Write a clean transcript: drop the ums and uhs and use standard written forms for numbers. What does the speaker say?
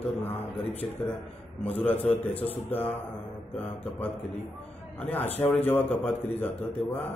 तर ना गरीब शेतकऱ्या मजुराचं त्याचंसुद्धा कपात केली. आणि अशा वेळी जेव्हा कपात केली जातं तेव्हा.